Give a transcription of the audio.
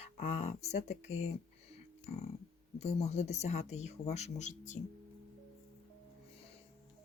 А все-таки ви могли досягати їх у вашому житті.